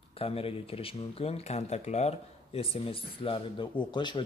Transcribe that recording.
Kameraga kirish mumkin, kontaktlar, SMSlarni o'qish va.